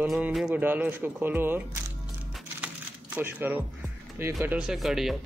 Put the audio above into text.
दोनों उंगलियों को डालो, इसको खोलो और पुश करो, तो ये कटर से कट जाता।